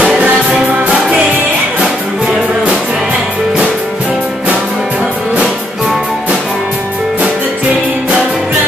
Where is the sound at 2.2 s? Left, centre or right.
Centre.